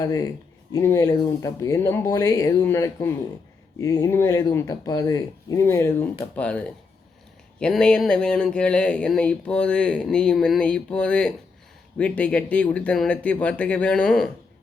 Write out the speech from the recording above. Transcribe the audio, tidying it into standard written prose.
இனிமேல் எதுவும் தப்பு. எண்ணம் போலே எதுவும் நடக்கும். இனிமேல் எதுவும் தப்பாது, இனிமேல் எதுவும் தப்பாது. என்ன என்ன வேணும் கேளு, என்னை இப்போது, நீயும் என்னை இப்போது. வீட்டை கட்டி குடித்தனம் நடத்தி பார்த்துக்க வேணும்.